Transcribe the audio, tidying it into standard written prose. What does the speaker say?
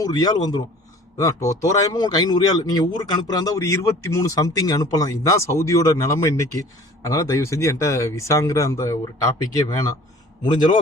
ரியால் வந்துடும். அதான் தோராயமாக உங்களுக்கு 500 ரியால். நீங்கள் ஊருக்கு அனுப்புறா ஒரு 23 சம்திங் அனுப்பலாம். இதுதான் சவுதியோட நிலைமை இன்னைக்கு. அதனால தயவு செஞ்சு என்கிட்ட விசாங்கிற அந்த ஒரு டாப்பிக்கே வேணாம். முடிஞ்சளவு.